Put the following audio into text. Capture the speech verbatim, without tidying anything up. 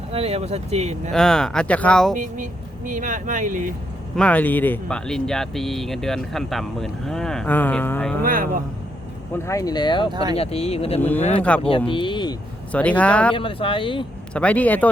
รายละเอียดบ่ชัดเจนนะ เอออาจจะเข้า มีมีมีมามาอีหลี มาอีหลีดิ ปริญญาตรีเงินเดือนขั้นต่ำหมื่นห้า อ่า ประเทศไทย มาบ่ คนไทยนี่แล้ว คนไทย ปริญญาตรีเงินเดือนหมื่นห้า อืมครับผม ปริญญาตรี สวัสดีครับ เจ้าเรียนมาแต่ไส สบายดีไอ้ต้น